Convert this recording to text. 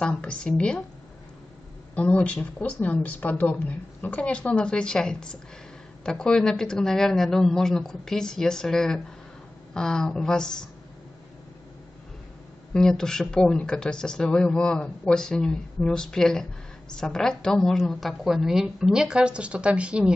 Сам по себе он очень вкусный, он бесподобный. Ну, конечно, он отличается. Такой напиток, наверное, я думаю, можно купить, если у вас нету шиповника. То есть, если вы его осенью не успели собрать, то можно вот такой. Но мне кажется, что там химии.